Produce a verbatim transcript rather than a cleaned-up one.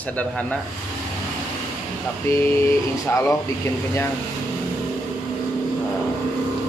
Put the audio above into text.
Sederhana, tapi insya Allah bikin kenyang. Nah.